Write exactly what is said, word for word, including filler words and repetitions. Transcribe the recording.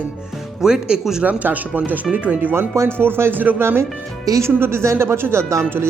Wait একুশ গ্রাম চারশো পঞ্চাশ milli, twenty one point four five zero গ্রামে এই সুন্দর ডিজাইনটা পাচ্ছ, যার দাম চলে।